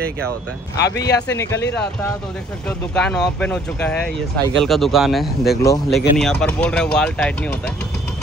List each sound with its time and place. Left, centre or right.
0.7 s speech: left
1.3 s speech: centre
2.9 s speech: centre